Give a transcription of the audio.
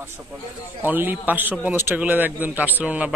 Only 550 টাকা করে একদম টার্সেল ওড়না।